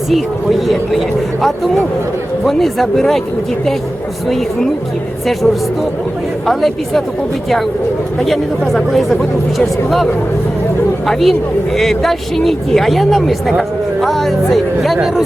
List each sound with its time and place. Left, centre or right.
0.7 s speech: centre
6.5 s speech: centre
8.2 s speech: centre